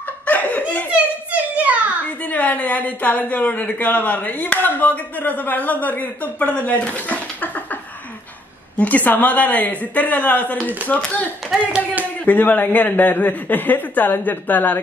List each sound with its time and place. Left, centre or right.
0.3 s laughter: left
0.9 s children playing: right
2.2 s a man's voice: left
8.7 s a man's voice: left
11.7 s a man's voice: right
12.3 s speech: left